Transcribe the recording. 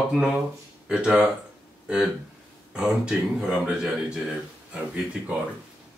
স্বপ্ন এটা হন্টিং, আমরা জানি যে ভীতিকর।